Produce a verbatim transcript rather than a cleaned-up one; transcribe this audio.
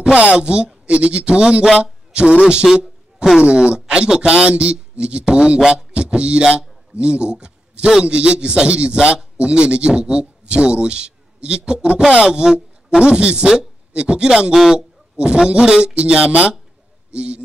Urukwavu eh, ni igitungwa coroshe korora, ariko kandi ni igitungwa kigwira n'ingoga, vyongeye gisahiriza umwenegihugu vyoroshe. Igiko- Urukwavu urufise eh, kugira ngo ufungure inyama.